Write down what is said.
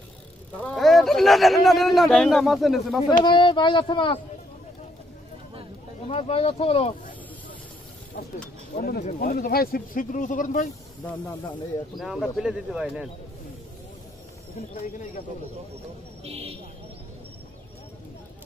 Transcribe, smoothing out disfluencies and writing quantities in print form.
না না না না, মাছ এনেছে, মাছ ভাই, ভাই যাচ্ছে, মাছ মাছ ভাই যাচ্ছে বলো। ভাই, সিপ উঁচু করেন ভাই। না না না, আমরা ফেলে দিতে ভাই, নেন। এখানে।